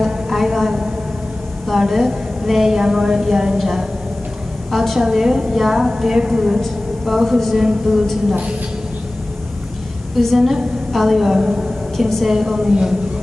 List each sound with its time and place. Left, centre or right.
0.0 s a sound: centre
1.7 s a woman's voice: centre
7.5 s a woman's voice: centre
10.1 s a woman's voice: centre